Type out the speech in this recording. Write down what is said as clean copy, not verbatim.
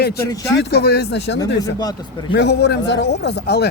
Чітко визначено. Ну, дивіться, Ми можемо багато сперечатися. ми говоримо зараз образно, але.